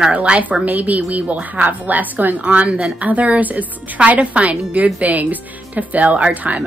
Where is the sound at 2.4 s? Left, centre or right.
Right.